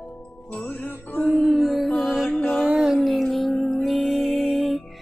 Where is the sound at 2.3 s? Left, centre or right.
Left.